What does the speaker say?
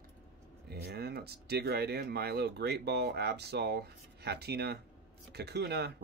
And let's dig right in. Milo, Great Ball, Absol, Hatenna, Kakuna,